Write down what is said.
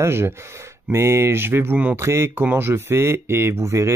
Mais je vais vous montrer comment je fais et vous verrez.